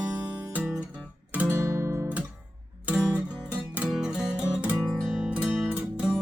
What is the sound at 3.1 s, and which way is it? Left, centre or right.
Music, centre.